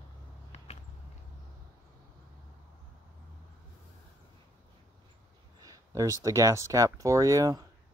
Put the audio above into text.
There's the gas cap for you.